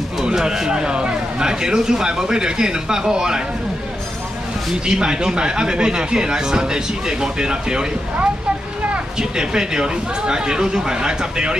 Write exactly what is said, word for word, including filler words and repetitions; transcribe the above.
好来来来，铁路猪排无买著紧两百块我来。二百二百，啊未买著紧来三块、四块、五块、六块你，七块、八块你，来铁路猪排来十块你。